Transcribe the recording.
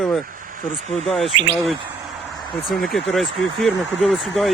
Це розповідає, що навіть працівники турецької фірми ходили сюди.